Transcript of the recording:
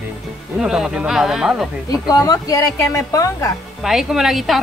Y no estamos haciendo nada de malo. ¿Y cómo quiere que me ponga? Va ahí como la guitarra.